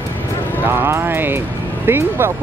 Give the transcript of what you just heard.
Rồi, tiến vào.